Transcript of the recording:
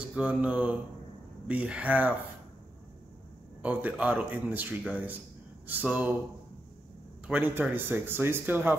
Gonna be half of the auto industry, guys. So 2036. So you still have